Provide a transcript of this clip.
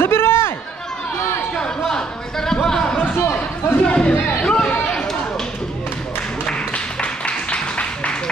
Забирай!